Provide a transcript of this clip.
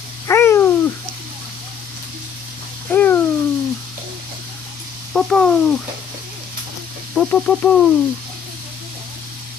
아유, 아유, 뽀뽀, 뽀뽀, 뽀뽀.